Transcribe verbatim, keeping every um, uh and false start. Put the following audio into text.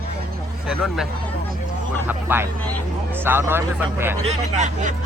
เสียนุ่นไหม คุณขับไป สาวน้อยเพชรบันแพง